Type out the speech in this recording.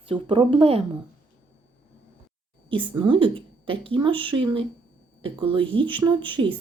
Цю проблему. Існують такі машини, екологічно чисті.